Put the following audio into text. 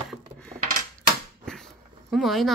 어머, 아이나.